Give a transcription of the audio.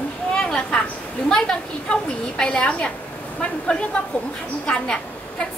แห้งละค่ะ หรือไม่บางทีถ้าหวีไปแล้วเนี่ย มันเขาเรียกว่าผมพันกันเนี่ยท่าน